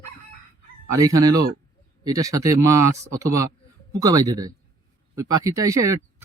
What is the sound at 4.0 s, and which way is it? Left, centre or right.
Speech, centre.